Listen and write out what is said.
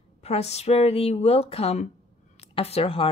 Prosperity will come after hard.